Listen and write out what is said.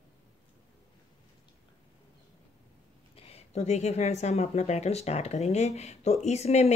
तो देखिए फ्रेंड्स, हम अपना पैटर्न स्टार्ट करेंगे। तो इसमें मैं